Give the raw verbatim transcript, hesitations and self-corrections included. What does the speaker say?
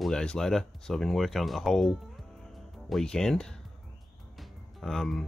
Four days later, so I've been working on it the whole weekend. Um,